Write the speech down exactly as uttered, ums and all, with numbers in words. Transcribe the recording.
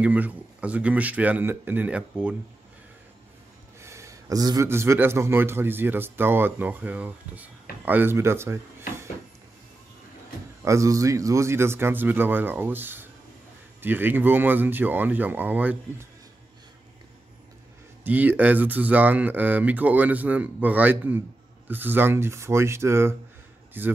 Gemisch, also gemischt werden in, in den Erdboden. Also es wird, es wird erst noch neutralisiert, das dauert noch, ja, das alles mit der Zeit. Also so, so sieht das Ganze mittlerweile aus. Die Regenwürmer sind hier ordentlich am Arbeiten. Die äh, sozusagen äh, Mikroorganismen bereiten sozusagen die feuchte, diese